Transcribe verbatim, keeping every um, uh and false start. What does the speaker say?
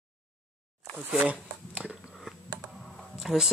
Okay. This